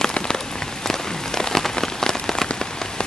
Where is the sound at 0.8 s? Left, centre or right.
Centre.